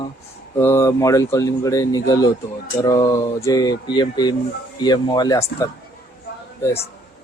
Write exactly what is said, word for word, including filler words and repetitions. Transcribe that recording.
Model कॉलनीकडे निघालो होतो. तर अ, जे P M P M P एमवाले असतात, बस.